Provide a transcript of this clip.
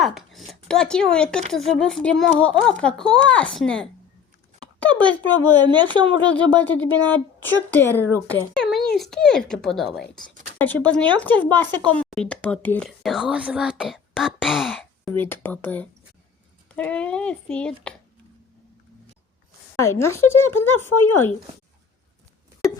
То тіло, яке ти зробив для мого ока, класне. Та без проблем, якщо можу зробити тобі на чотири руки. Мені стільки подобається. А чи познайомся з Басиком? Від папір. Його звати Папе. Від папи. Привіт. Ай, на що ти не казав ой-ой?